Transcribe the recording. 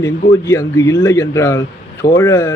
வெங்கோஜி அங்கு இல்லை என்றால் சோழ